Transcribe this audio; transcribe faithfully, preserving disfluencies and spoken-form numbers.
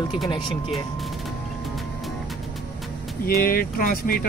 के कनेक्शन किया है। ये ट्रांसमीटर।